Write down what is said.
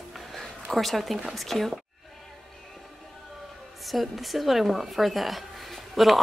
Of course, I would think that was cute. So this is what I want for the little